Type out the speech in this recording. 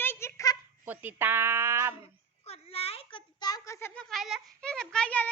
ด้วยนะครับ กดติดตาม กดไลค์ กดติดตาม กด subscribe และที่สำคัญอย่า